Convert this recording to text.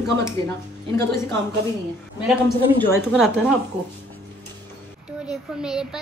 इनका मत लेना, इनका तो किसी काम का भी नहीं है। मेरा कम से कम इंजॉय तो कराता है ना आपको। तो देखो मेरे पास।